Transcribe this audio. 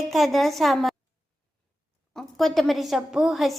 ಬೇಕಾದ ಸಾಮಾನು: ಕೊತ್ತಂಬರಿ ಸೊಪ್ಪು, ಹಸಿ.